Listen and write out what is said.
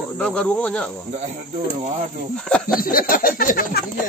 Dalam karuang banyak ko? Ndak ado, aduh.